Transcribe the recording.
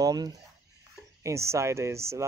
Inside is